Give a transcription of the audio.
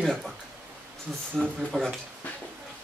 Пак с препарати.